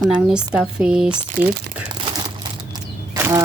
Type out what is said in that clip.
Ng Nescafe stick.